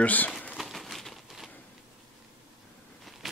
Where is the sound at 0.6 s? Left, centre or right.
Centre.